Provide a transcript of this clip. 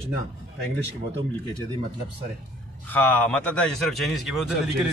نه، په انګلیش کې به ته هم لیکې چې دې مطلب سره. ها، مطلب دا چې صرف چاینیز کې به دلته لیکلي.